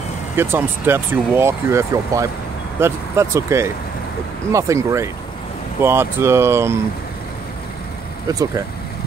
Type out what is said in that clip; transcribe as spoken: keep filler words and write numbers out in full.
Get some steps, you walk, you have your pipe. That, that's okay. Nothing great, but um, it's okay.